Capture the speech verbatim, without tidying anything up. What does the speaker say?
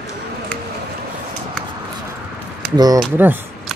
Dobro.